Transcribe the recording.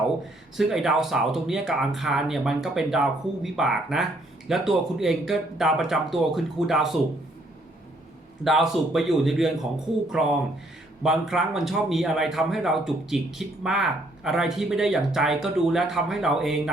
ซึ่งไอ้ดาวเสาร์ตรงนี้กับอังคารเนี่ยมันก็เป็นดาวคู่วิบากนะ และตัวคุณเองก็ดาวประจำตัวคุณครูดาวศุกร์ ดาวศุกร์ไปอยู่ในเรือนของคู่ครอง บางครั้งมันชอบมีอะไรทำให้เราจุกจิกคิดมาก อะไรที่ไม่ได้อย่างใจก็ดูและทำให้เราเอง